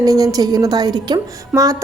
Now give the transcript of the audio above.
ഞാൻ ചെയ്യുന്നതായിരിക്കും.